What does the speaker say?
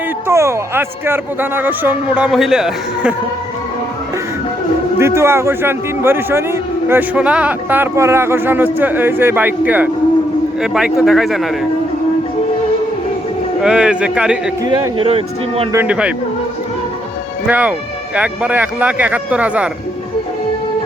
এই তো আজকের প্রধান আকর্ষণ মোটা মহিলা, দ্বিতীয় আকর্ষণ 3 ভরি সোনা, তারপর আকর্ষণ হচ্ছে এই যে বাইকটা। এই বাইক তো দেখাই যায় না রে। এই যে কারি কি রে, হিরো এক্সট্রিম 125 নাও, একবারে 1,71,000।